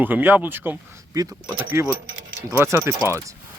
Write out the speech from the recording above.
Другим яблучком під отакий от 20-й палець.